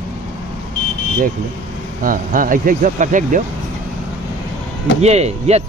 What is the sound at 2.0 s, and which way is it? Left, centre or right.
Speech, right.